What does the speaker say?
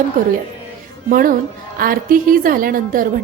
करूयात. म्हणून आरती ही झाल्यानंतर.